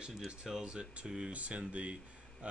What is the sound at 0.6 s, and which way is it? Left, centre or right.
Speech, right.